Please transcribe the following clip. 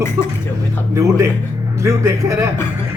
เดี๋ยวไม่ทัน นิ้วเด็กนิ้วเด็กแค่เนี้ย